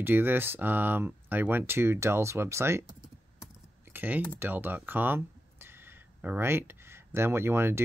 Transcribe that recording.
Do this, I went to Dell's website, okay, dell.com. All right, then what you want to